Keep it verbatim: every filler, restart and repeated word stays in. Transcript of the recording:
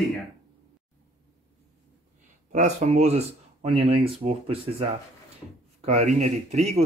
Para as famosas onion rings, vou precisar farinha de trigo.